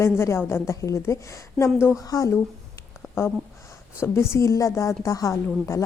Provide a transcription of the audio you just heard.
Cleanser ಯಾವುದಂತ ಹೇಳಿದರೆ, ನಮ್ಮದು ಹಾಲು, ಬಿಸಿ ಇಲ್ಲದ ಅಂತ ಹಾಲು ಉಂಟಲ್ಲ.